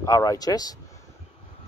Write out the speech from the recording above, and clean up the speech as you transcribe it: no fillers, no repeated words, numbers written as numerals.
RHS.